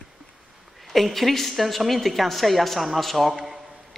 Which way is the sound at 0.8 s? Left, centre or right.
Centre.